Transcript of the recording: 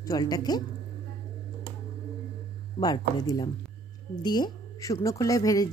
জলটাকে বার করে দিলাম। দিয়ে শুকনো খোলায় ভেজে।